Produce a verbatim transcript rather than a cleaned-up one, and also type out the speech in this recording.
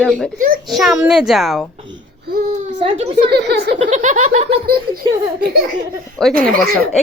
সামনে যাও, ওইখানে বসো।